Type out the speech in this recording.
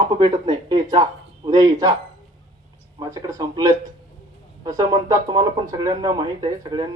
भेटत नाही. हे जा, उद्या ये जा, माझ्याकडे संपलेत असं म्हणतात. तुम्हाला पण सगळ्यांना माहित आहे, सगळ्यांना.